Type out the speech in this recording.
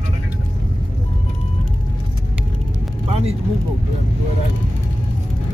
पानी मुख।